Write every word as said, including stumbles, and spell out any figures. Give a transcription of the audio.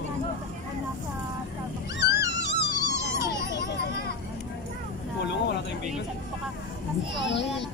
Wala nga, wala tayong bacon. Baka kasi yun, kaya.